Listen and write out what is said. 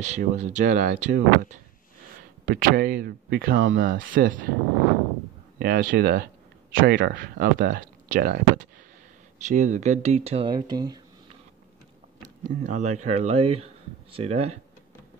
She was a Jedi too, but betrayed, become a Sith. Yeah, she's a traitor of the Jedi, but she is a good detail, everything. I like her leg. See that?